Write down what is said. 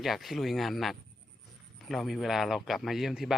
จากที่ลุยงานหนัก เรามีเวลาเรากลับมาเยี่ยมที่บ้าน